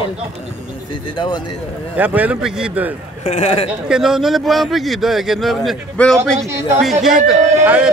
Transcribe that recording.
Sí, está bonito. Ya, pues dale un piquito. Que no le puedo dar un piquito, que no, pero piquito. A ver.